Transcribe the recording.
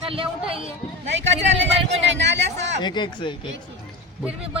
ले उठाइए. नहीं, कचरा ले जाए कोई नहीं, नाल्या सब. एक एक से, एक एक. फिर भी.